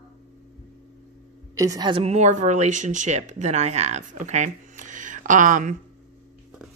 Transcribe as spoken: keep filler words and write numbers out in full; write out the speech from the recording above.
is has a more of a relationship than I have, okay? Um,